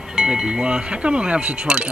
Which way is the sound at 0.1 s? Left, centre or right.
Centre.